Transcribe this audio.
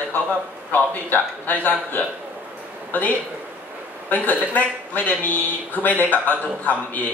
เขาก็พร้อมที่จะให้สร้างเขื่อน ตอนนี้ เป็นเขื่อนเล็กๆ ไม่ได้มีคือไม่เล็กอะก็ต้องทำ